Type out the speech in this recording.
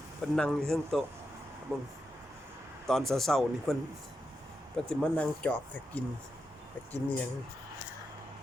เพิ่นนั่งอยู่เทิงโต๊ะเบิ่ง ตอนเช้าๆนี่เพิ่นสิมานั่งจอบถ้ากินอิหยัง